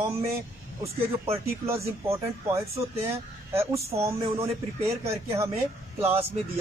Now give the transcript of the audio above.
में उसके जो particulars important points होते हैं उस फॉर्म में उन्होंने प्रिपेयर करके हमें क्लास में दिया।